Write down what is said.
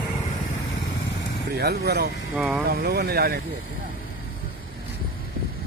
थोड़ी हेल्प करो। हाँ। तो हम लोगों ने जाने।